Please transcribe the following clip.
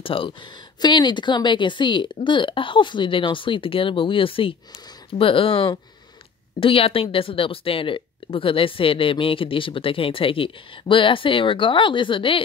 Told Finn need to come back and see it. Look, hopefully they don't sleep together, but we'll see. But do y'all think that's a double standard? Because they said that men condition, but they can't take it. But I said, regardless of that,